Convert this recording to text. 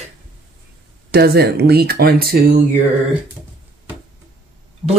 Doesn't leak onto your